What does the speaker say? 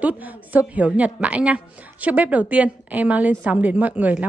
Tút shop Hiếu Nhật Bãi nha. Chiếc bếp đầu tiên em mang lên sóng đến mọi người là.